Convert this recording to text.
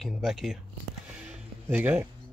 In the back here. There you go.